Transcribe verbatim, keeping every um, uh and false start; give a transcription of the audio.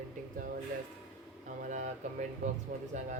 Paintings आवडल्यास आम्हाला comment बॉक्समध्ये सांगा.